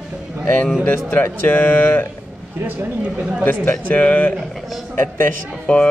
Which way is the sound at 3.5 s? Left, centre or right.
Left.